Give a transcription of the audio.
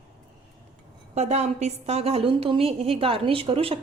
बदाम, पिस्ता घालून तुम्ही हे गार्निश करू शकता.